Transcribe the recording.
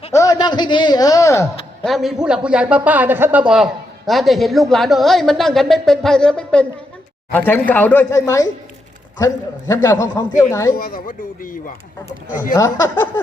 เออนั่งให้ดี เออนะมีผู้หลักผู้ใหญ่ป้าๆนะครับมาบอกนะจะเห็นลูกหลานว่าเอ้ยมันนั่งกันไม่เป็นพายเรือไม่เป็น แชมป์เก่าด้วยใช่ไหม แชมป์เก่าของเที่ยวไหน ตัวแต่ว่าดูดีว่ะ ฮะ